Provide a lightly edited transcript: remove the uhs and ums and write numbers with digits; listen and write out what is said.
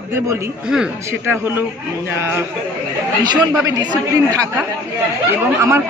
বলি, সেটা হলো ভীষণভাবে ডিসিপ্লিন থাকা এবং আমার।